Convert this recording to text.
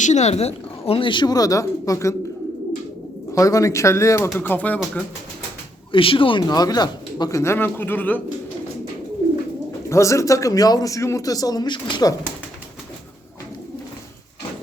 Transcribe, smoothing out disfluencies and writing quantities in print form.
Eşi nerede? Onun eşi burada. Bakın. Hayvanın kelleye bakın, kafaya bakın. Eşi de oyunlu abiler. Bakın hemen kudurdu. Hazır takım, yavrusu yumurtası alınmış kuşlar.